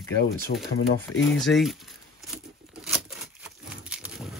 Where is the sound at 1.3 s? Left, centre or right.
Centre.